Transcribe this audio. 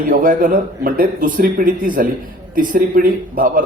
योगायोगानं म्हणजे दुसरी पिढी ती झाली, तिसरी पिढी भावार्थ.